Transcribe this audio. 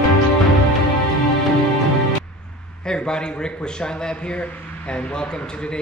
Hey everybody, Rick with ShineLab here, and welcome to today's